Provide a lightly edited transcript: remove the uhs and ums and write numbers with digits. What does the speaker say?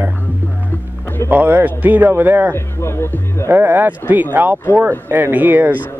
Oh, there's Pete over there. That's Pete Alport, and he is